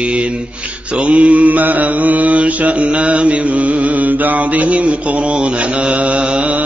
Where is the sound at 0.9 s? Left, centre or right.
Right.